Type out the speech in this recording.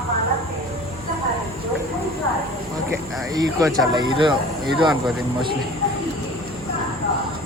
Okay, ಈ coach ಅಲ್ಲ, ಇದು ಅನ್ಕೋತೀನಿ ಮೋಸ್ಟ್ಲಿ.